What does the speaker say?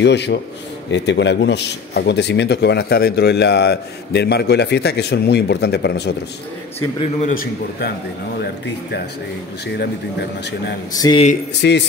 Criollo, con algunos acontecimientos que van a estar dentro del marco de la fiesta que son muy importantes para nosotros. Siempre hay números importantes, ¿no?, de artistas, inclusive del ámbito internacional. Sí.